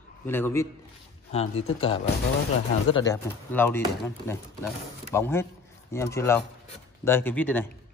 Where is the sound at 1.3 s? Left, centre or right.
Centre.